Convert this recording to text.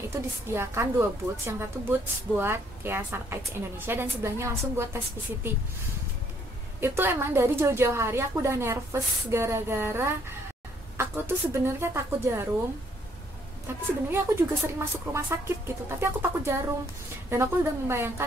Itu disediakan dua booths, yang satu booths buat Yayasan AIDS Indonesia dan sebelahnya langsung buat tes PCT. Itu emang dari jauh-jauh hari aku udah nervous gara-gara aku tuh sebenarnya takut jarum, tapi sebenarnya aku juga sering masuk rumah sakit gitu, tapi aku takut jarum dan aku udah membayangkan.